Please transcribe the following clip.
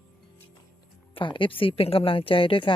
ฝาก FC เป็นกำลังใจด้วยกัน